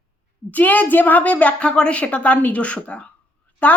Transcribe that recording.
যে যেভাবে ব্যাখ্যা করে সেটা তার নিজস্বতা। তার।